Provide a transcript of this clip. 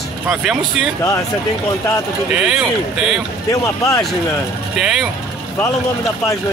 Fazemos sim. Tá, você tem contato tudo Tenho, tenho. Tem uma página? Tenho. Fala o nome da página.